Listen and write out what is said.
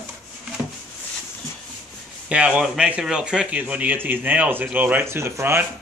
Yeah, what makes it real tricky is when you get these nails that go right through the front.